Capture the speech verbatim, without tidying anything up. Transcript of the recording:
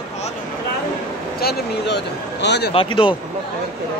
चल रमीज आ जा आ जा। बाकी दो।